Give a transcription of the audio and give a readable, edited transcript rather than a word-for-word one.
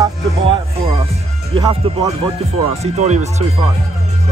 Have to buy it for us. You have to buy the vodka for us. He thought he was too fucked.